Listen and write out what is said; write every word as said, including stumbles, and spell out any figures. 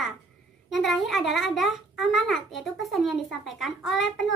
Yang terakhir adalah ada amanat, yaitu pesan yang disampaikan oleh penulis.